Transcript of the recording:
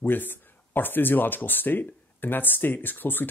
with our physiological state, and that state is closely